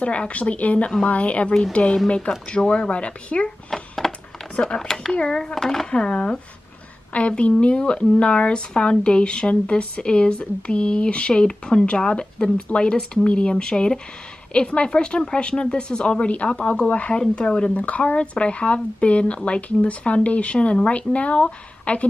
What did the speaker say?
That are actually in my everyday makeup drawer right up here. So up here I have the new NARS foundation. This is the shade Punjab, the lightest medium shade. If my first impression of this is already up, I'll go ahead and throw it in the cards, but I have been liking this foundation, and right now I can